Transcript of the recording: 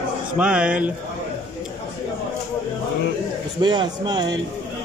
Smile. Mas ba yan? Smile.